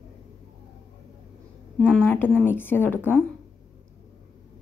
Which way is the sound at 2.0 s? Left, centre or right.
Centre.